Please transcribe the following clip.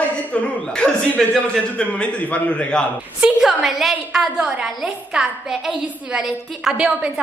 Mai detto nulla. Così pensiamo sia giunto il momento di farle un regalo. Siccome lei adora le scarpe e gli stivaletti, abbiamo pensato